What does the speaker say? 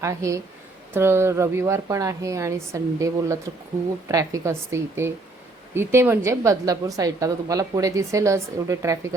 आहे. तर रविवार पण आहे आणि संडे बोलला तर खूप ट्रॅफिक असते इथे. इथे म्हणजे बदलापूर साईडला, तर तुम्हाला पुढे दिसेलच एवढे ट्रॅफिक.